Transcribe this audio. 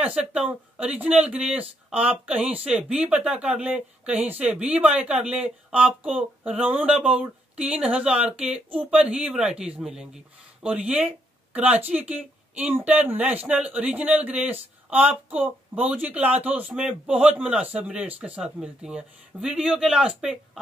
कह सकता हूं ओरिजिनल ग्रेस आप कहीं से भी पता कर लें, कहीं से भी बाय कर लें, आपको राउंड अबाउट 3000 के ऊपर ही वैरायटीज मिलेंगी। और ये कराची की international original grace आपको बाबूजी क्लाथ हाउस में बहुत मुनासिब रेट्स के साथ मिलती हैं। वीडियो के लास्ट पे।